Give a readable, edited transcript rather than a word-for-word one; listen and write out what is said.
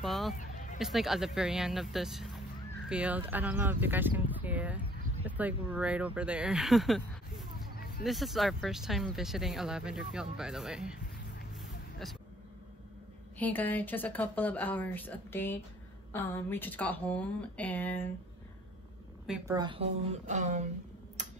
Well, it's like at the very end of this field. I don't know if you guys can see it. It's like right over there. This is our first time visiting a lavender field, by the way. Hey guys, just a couple of hours update. We just got home and we brought home